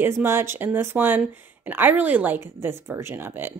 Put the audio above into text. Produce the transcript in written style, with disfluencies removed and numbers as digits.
As much in this one, and I really like this version of it.